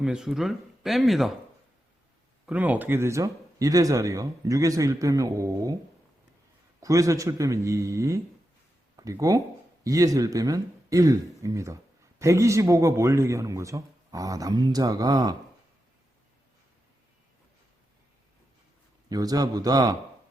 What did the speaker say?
수를 뺍니다. 그러면 어떻게 되죠? 1의 자리요. 6에서 1 빼면 5, 9에서 7 빼면 2, 그리고 2에서 1 빼면 1입니다. 125가 뭘 얘기하는 거죠? 아, 남자가 여자보다